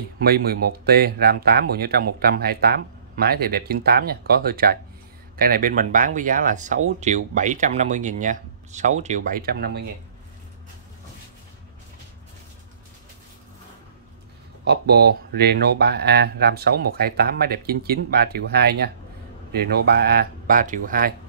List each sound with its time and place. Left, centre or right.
0.2 s speech: right
14.7 s speech: right